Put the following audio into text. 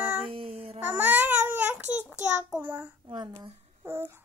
Mama, ada punya kiki aku, Ma. Mana?